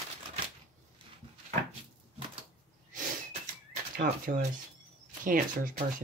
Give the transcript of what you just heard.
Talk to us. Cancer's person.